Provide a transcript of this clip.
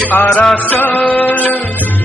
आरास।